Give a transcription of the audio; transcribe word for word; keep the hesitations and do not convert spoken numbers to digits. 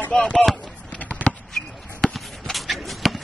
Ball, ball.